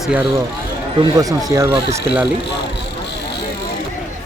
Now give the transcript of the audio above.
CRO room కోసం CRO ఆఫీస్కి వెళ్ళాలి.